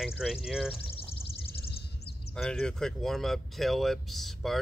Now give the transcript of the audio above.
Right here. I'm gonna do a quick warm-up, tail whips, bar.